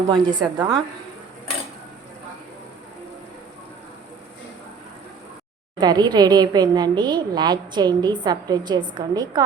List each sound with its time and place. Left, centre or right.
0.1 s a woman's voice: centre
5.8 s a woman's voice: centre